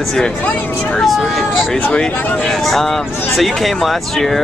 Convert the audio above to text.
This year? It's pretty sweet. Pretty sweet? So you came last year.